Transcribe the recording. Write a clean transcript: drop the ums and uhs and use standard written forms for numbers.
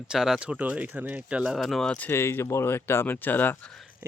চারা ছোট, এখানে একটা লাগানো আছে, এই যে বড় একটা আমের চারা।